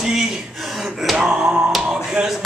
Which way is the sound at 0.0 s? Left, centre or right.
Centre.